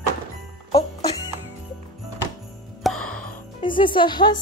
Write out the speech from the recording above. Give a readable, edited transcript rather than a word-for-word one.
Oh. Is this a